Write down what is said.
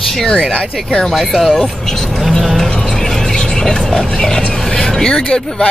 Sheeran. I take care of myself. You're a good provider.